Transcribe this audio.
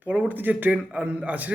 পরবর্তী যে ট্রেন আছে।